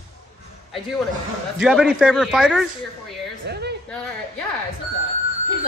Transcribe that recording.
I do want to. Do you have any favorite fighters? 3 or 4 years. Really? No, all right. Yeah, I said that. He's